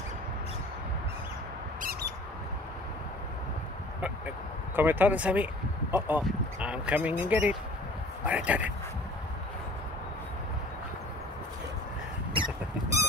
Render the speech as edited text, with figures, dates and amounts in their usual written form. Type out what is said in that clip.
Kommer ta den, Sammy. Uh-oh, I'm coming and get it.